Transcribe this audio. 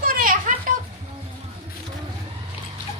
করে হাতটা।